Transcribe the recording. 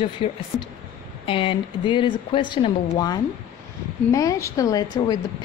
Of your assignment, and there is a question number 1. Match the letter with the